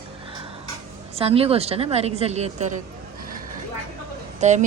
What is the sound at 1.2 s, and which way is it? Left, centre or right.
A woman's voice, centre.